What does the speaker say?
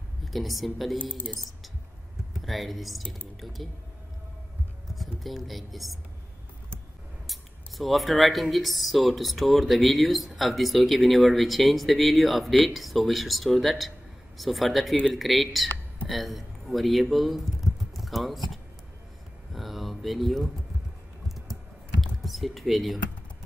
You can simply just write this statement, okay, something like this. So after writing it, so to store the values of this, okay, whenever we change the value of date, so we should store that. So for that we will create a variable const value set value.